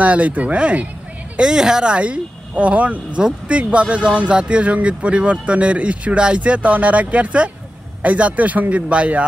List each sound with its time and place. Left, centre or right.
0.0 s speech: right
1.3 s speech: centre